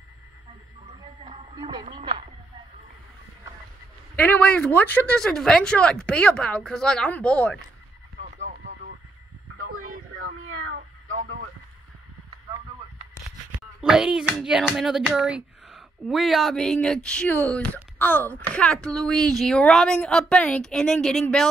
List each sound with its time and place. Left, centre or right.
1.2 s music: centre
4.2 s speech: centre
8.2 s radio: centre
9.6 s a sound: right
10.2 s meow: right
13.7 s speech: centre